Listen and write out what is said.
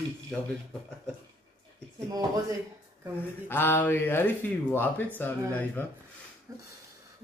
N'empêche pas. C'est mon rosé, comme vous dites. Ah oui, allez filles, vous vous rappelez de ça, le live, hein?